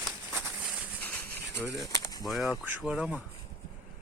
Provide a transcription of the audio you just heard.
Şöyle bayağı kuş var ama.